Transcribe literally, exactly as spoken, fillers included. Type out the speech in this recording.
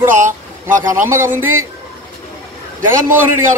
కూడా మాకు ఆ నమ్మకం ఉంది. జగన్మోహన్ రెడ్డి గారు.